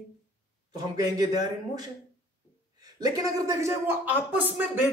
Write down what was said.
तो हम कहेंगे they are in motion. लेकिन अगर देखा जाए वो आपस में।